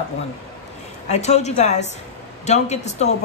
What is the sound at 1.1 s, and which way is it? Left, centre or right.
A woman's voice, centre.